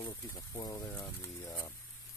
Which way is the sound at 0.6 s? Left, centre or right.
Left.